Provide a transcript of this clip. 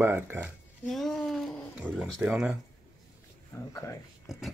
Bye, Kai. No. Oh, you want to stay on there? Okay.